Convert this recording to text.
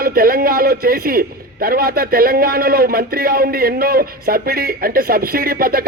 తెలంగాణలో చేసి తర్వాత తెలంగాణలో మంత్రిగా ఉండి ఎన్నో సబ్సిడీ పథకాలు.